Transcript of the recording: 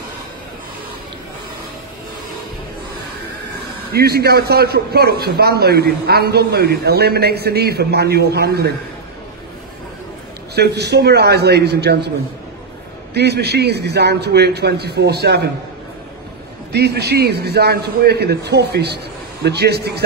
Using our Teletruk products for van loading and unloading eliminates the need for manual handling. So to summarise, ladies and gentlemen, these machines are designed to work 24/7. These machines are designed to work in the toughest logistics